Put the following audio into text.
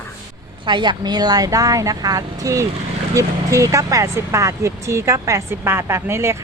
ใครอยากมีรายได้นะคะ ที่หยิบทีก็ 80 บาท หยิบทีก็ 80 บาทแบบนี้เลยค่ะ